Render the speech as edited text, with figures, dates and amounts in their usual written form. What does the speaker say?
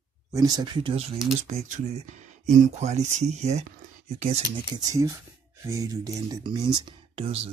When you substitute those values back to the inequality here, you get a negative value. Then that means those